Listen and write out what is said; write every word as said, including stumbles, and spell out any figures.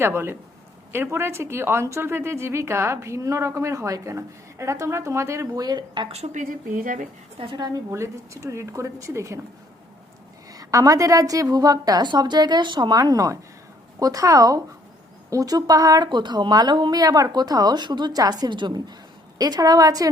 বলে। এরপরে আছে কি, অঞ্চলভেদে জীবিকা ভিন্ন রকমের হয় কেন? এটা তোমরা তোমাদের বইয়ের একশো পেজে পেয়ে যাবে। তাছাড়া আমি বলে দিচ্ছি, একটু রিড করে দিচ্ছি, দেখে নাও। আমাদের রাজ্যে ভূভাগটা সব জায়গায় সমান নয়। কোথাও উঁচু পাহাড়, কোথাও মালভূমি, আবার কোথাও শুধু চাষের জমি। এছাড়াও আছে।